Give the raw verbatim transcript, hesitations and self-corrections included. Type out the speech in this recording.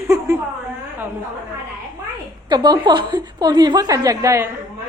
เอาเลย กับเบิ้งพวกพวกนี้พากันอยากได้